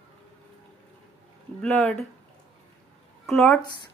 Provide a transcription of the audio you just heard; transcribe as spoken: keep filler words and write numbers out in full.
Blood clots.